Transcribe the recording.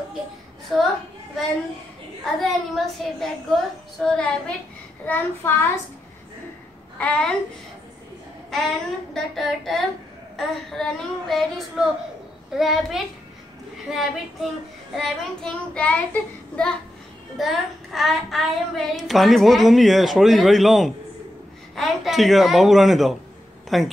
Okay, so when other animals hit that goal, so rabbit run fast and the turtle running very slow. Rabbit think that I am very fast. कहानी बहुत लंबी है, story very long. And ठीक है बाबू, रहने दो। Thank you.